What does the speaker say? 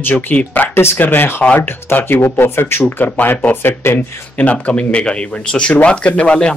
जो कि प्रैक्टिस कर रहे हैं हार्ड ताकि वो परफेक्ट शूट कर पाए, perfect 10 in upcoming mega event. So शुरुआत करने वाले हैं।